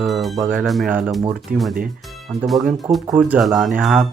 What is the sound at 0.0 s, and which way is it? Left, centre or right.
Speech, centre.